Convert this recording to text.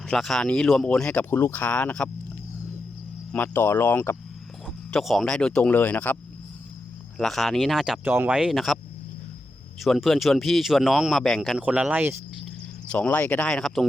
ราคานี้รวมโอนให้กับคุณลูกค้านะครับ มาต่อรองกับ เจ้าของได้โดยตรงเลยนะครับ ราคานี้น่าจับจองไว้นะครับ ชวนเพื่อนชวนพี่ชวนน้องมาแบ่งกันคนละไร่2 ไร่ก็ได้นะครับตรง